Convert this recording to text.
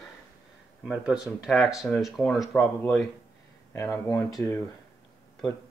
I'm going to put some tacks in those corners probably, and I'm going to put